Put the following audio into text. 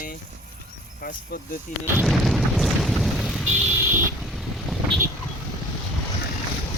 खास पद्धतीने.